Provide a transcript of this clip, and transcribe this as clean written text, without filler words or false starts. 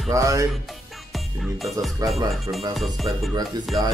Diminta subscribe lah, kerana subscribe tu gratis guys.